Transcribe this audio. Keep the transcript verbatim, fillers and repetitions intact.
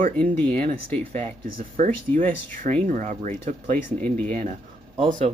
Your Indiana state fact is the first U S train robbery took place in Indiana. Also,